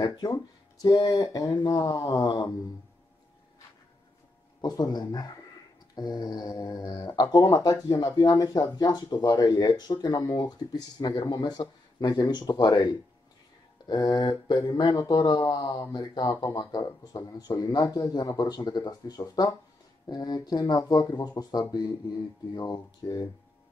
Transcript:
Neptune και ένα, πώς το λένε, ακόμα ματάκι για να δει αν έχει αδειάσει το βαρέλι έξω και να μου χτυπήσει συναγερμό μέσα να γεμίσω το βαρέλι. Περιμένω τώρα μερικά ακόμα, πώς το λένε, σωληνάκια για να μπορέσω να τα εγκαταστήσω αυτά και να δω ακριβώς πώς θα μπει η ATO και.